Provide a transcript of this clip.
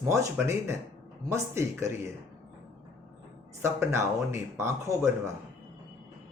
મોજ બનીને મસ્તી કરીએ, સપનાઓની પાંખો બનવા.